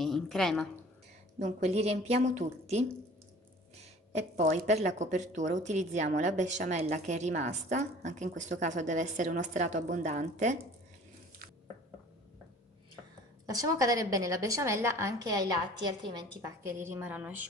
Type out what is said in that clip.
In crema. Dunque li riempiamo tutti e poi per la copertura utilizziamo la besciamella che è rimasta, anche in questo caso deve essere uno strato abbondante. Lasciamo cadere bene la besciamella anche ai lati, altrimenti i paccheri rimarranno asciutti.